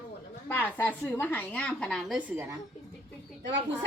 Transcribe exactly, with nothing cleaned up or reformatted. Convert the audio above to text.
ป้าสาซื้อมาให้งามขนาดเลยเสือนะ แต่ว่าผู้